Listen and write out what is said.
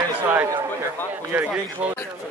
Inside. You gotta get in close.